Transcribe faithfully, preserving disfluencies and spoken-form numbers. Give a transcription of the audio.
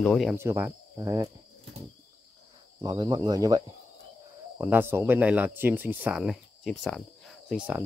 Lối thì em chưa bán. Đấy. Nói với mọi người như vậy. Còn đa số bên này là chim sinh sản này, chim sản, sinh sản.